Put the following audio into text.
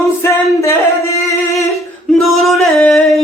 Sendedir, durun.